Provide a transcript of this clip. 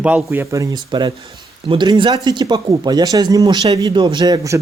Балку я переніс вперед. Модернізації типа купа. Я ще зніму ще відео вже як вже.